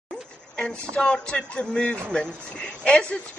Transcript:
And started the movement. As it's